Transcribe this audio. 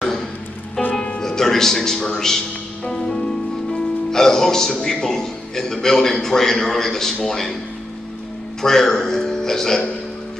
The 36th verse. I had a host of people in the building praying early this morning. Prayer, as that